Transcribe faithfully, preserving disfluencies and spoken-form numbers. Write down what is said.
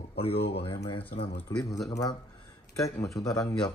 Audio và ngày hôm nay em sẽ làm một clip hướng dẫn các bác cách mà chúng ta đăng nhập.